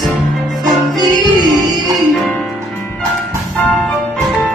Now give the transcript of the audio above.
For me.